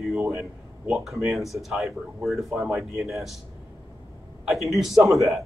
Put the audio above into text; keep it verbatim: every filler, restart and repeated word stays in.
And what commands to type or where to find my D N S. I can do some of that.